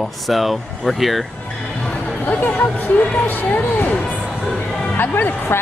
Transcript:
So we're here. Look at how cute that shirt is. I'd wear the crap.